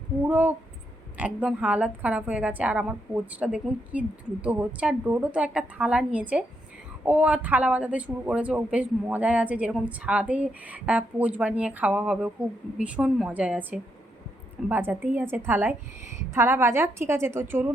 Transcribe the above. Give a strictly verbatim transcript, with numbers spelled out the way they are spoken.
পুরো একদম হালাত খারাপ হয়ে গেছে। আর আমার পোচটা দেখুন কি দ্রুত হচ্ছে। আর ডোডো তো একটা থালা নিয়েছে, ও আর থালা বাজাতে শুরু করেছে। ও বেশ মজায় আছে, যেরকম ছাদে পোচ বানিয়ে খাওয়া হবে, খুব ভীষণ মজায় আছে, বাজাতেই আছে থালায়, থালা বাজাক, ঠিক আছে। তো চলুন।